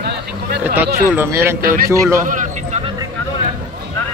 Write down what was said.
Está chulo, miren qué chulo.